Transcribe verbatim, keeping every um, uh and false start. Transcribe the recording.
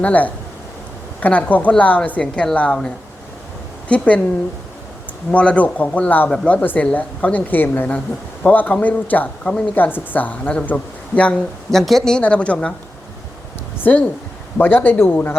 นั่นแหละ ขนาดของคนลาวเนี่ยเสียงแคนลาวเนี่ย ที่เป็น มรดกของคนลาวแบบร้อยเปอร์เซ็นต์แล้วเขายังเคลมเลยนะ เพราะว่าเขาไม่รู้จักเขาไม่มีการศึกษานะท่านผู้ชมอย่างอย่างเคสนี้นะท่านผู้ชมนะ ซึ่งบอยอดได้ดูนะครับ